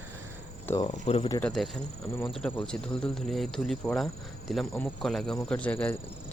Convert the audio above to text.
তো পুরো ভিডিওটা দেখেন। আমি মন্ত্রটা বলছি, ধুল ধুল ধুলি এই ধুলি পড়া দিলাম অমুক কলাগে, অমুকের জায়গায়।